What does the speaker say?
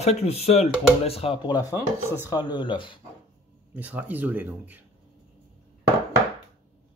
En fait, le seul qu'on laissera pour la fin, ça sera l'œuf. Il sera isolé donc.